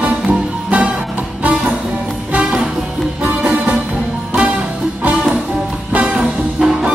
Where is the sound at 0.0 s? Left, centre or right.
Right.